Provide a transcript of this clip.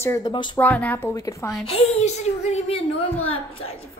The most rotten apple we could find. Hey, you said you were gonna give me a normal appetizer.